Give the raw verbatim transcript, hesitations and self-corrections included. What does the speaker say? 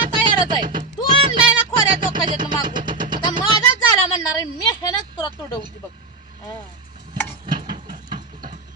तयारच आहे. तू आणलाय ना खोऱ्या जोकाच्यात मागून, आता माझाच झाला म्हणणार आहे. मी ह्यानंच तुला तुडवती बघ. हा.